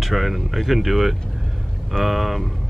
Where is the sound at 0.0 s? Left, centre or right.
Centre.